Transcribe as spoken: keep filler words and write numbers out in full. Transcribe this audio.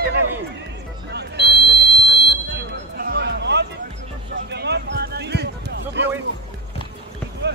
Subiu, hein?